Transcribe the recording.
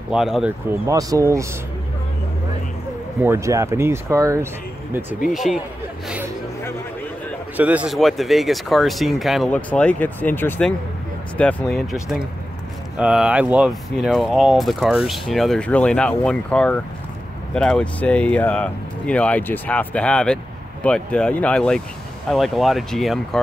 A lot of other cool muscles, more Japanese cars, Mitsubishi. So this is what the Vegas car scene kind of looks like. It's interesting. It's definitely interesting. I love, you know, all the cars. You know, there's really not one car that I would say, you know, I just have to have it. But, you know, I like a lot of GM cars.